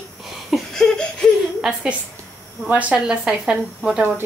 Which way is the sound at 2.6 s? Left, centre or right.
Right.